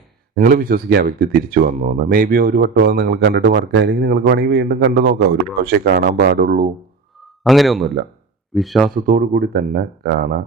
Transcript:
നിങ്ങൾ വിശ്വസിക്കുക ആ വ്യക്തി തിരിച്ചു വന്നു എന്ന്. മേ ബി ഒരു വട്ടം നിങ്ങൾ കണ്ടിട്ട് വർക്കായില്ലെങ്കിൽ നിങ്ങൾക്ക് വേണമെങ്കിൽ വീണ്ടും കണ്ടു നോക്കാം. ഒരു പ്രാവശ്യം കാണാൻ പാടുള്ളൂ അങ്ങനെയൊന്നുമില്ല. വിശ്വാസത്തോടു കൂടി തന്നെ കാണാം.